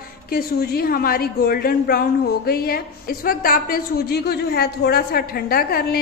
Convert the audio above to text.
कि सूजी हमारी गोल्डन ब्राउन हो गई है। इस वक्त आपने सूजी को जो है थोड़ा सा ठंडा कर लें।